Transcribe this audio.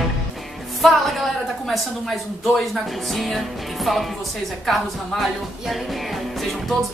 Fala galera, tá começando mais um 2 na Cozinha. Quem fala com vocês é Carlos Ramalho e Aline Mello. Sejam todos